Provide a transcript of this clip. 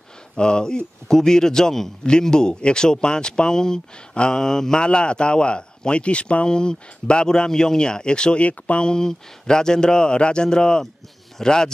Kubir Jong Limbu 105 pound, Mala Tawa 35 pound, Baburam Yongya 101 pound, Rajendra Raj.